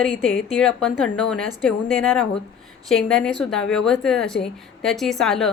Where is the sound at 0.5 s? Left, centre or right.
Centre.